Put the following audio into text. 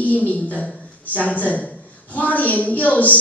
一名的乡镇，花莲又是。